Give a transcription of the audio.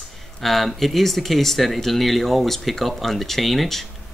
It is the case that it'll nearly always pick up on the chainage.